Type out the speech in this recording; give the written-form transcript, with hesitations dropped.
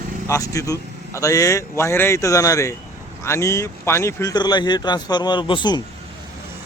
आष्टीतून. आता हे वाहिऱ्या इथं जाणार आहे आणि पाणी फिल्टरला हे ट्रान्सफॉर्मर बसून.